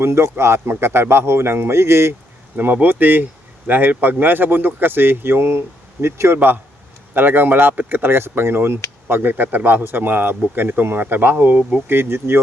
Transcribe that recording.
Bundok at magtatrabaho ng maigi, na mabuti. Dahil pag nasa bundok kasi, yung nature ba, talagang malapit ka talaga sa Panginoon. Pag nagtatrabaho sa mga bukid nitong mga trabaho, bukid, yun.